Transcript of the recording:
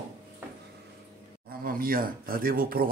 Mamma mia, la devo provare.